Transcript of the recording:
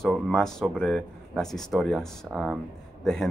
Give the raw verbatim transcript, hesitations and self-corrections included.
So- más sobre las historias um, de gente.